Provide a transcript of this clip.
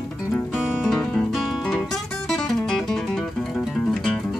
(no speech)